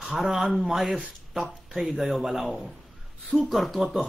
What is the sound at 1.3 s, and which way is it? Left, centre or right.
Speech, centre.